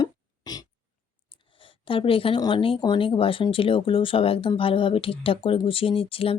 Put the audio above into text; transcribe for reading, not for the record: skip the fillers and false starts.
তারপরে এখানে অনেক অনেক বাসন ছিল, ওগুলোও সব একদম ভালোভাবে ঠিকঠাক করে গুছিয়ে নিচ্ছিলাম।